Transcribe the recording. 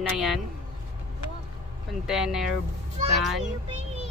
Na yan. Container van.